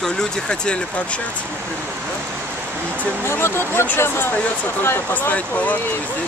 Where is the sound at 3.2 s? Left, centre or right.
Left.